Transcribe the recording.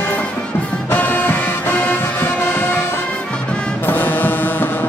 (no speech)